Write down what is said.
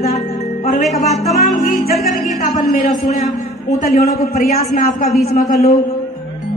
और वे के बाद तमाम गीत जगत गीत अपन मेरा सुना उतल होने को प्रयास में आपका बीच में कर लो।